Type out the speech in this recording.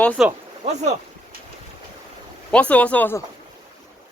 왔어. 왔어. 왔어, 왔어, 왔어.